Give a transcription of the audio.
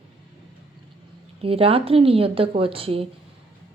ఈ రాత్రి నీ యొద్దకు వచ్చి.